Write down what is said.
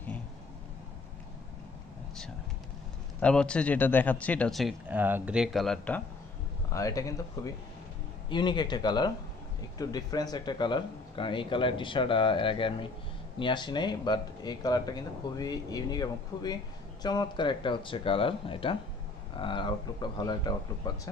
আচ্ছা, তারপর হচ্ছে যেটা দেখাচ্ছি এটা হচ্ছে গ্রে কালারটা। আর এটা কিন্তু খুবই ইউনিক একটা কালার, একটু ডিফারেন্স একটা কালার, কারণ এই colour T shirt এর আগে আমি নিয়ে আসি নাই, বাট এই কালারটা কিন্তু খুবই ইউনিক এবং খুবই চমৎকার একটা হচ্ছে কালার এটা। আর আউটলুকটা ভালো একটা আউটলুক পাচ্ছে।